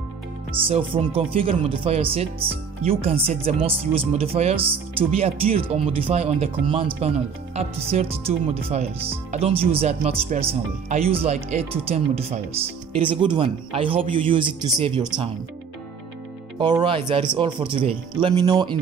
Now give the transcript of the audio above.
So from configure modifier set, you can set the most used modifiers to be appeared or modified on the command panel, up to 32 modifiers. I don't use that much personally. I use like 8 to 10 modifiers. It is a good one. I hope you use it to save your time. Alright, that is all for today. Let me know in